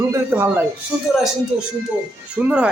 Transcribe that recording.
রুমটা দেখতে ভালো লাগে। সুন্দর হয়, সুন্দর সুন্দর। সুন্দর হয়।